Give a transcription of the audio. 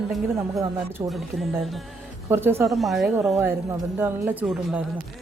ഉണ്ടെങ്കിൽ നമുക്ക് നന്നായിട്ട് ചൂടടിക്കുന്നുണ്ടായിരുന്നു. കുറച്ച് ദിവസം അവിടെ മഴ കുറവായിരുന്നു, അതുകൊണ്ട് നല്ല ചൂടുണ്ടായിരുന്നു.